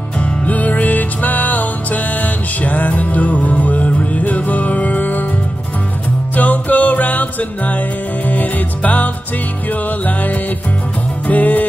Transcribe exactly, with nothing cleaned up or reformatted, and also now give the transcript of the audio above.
Blue Ridge Mountain, Shenandoah River. Don't go round tonight, it's bound to take your life. Hey.